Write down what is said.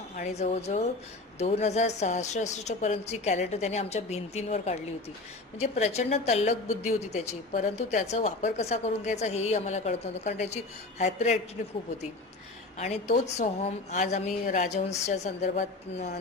आणि जवळजवळ 2666पर्यंतची कॅलेंडर त्यांनी आमच्या भिंतींवर काढली होती. म्हणजे प्रचंड तल्लख बुद्धी होती त्याची, परंतु त्याचा वापर कसा करून घ्यायचा हेही आम्हाला कळत नव्हतं, कारण त्याची हायपर ॲक्टिव्हिटी खूप होती. आणि तोच सोहम आज आम्ही राजहंसच्या संदर्भात.